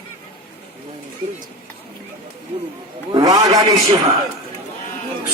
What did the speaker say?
वाघ आणि सिंह.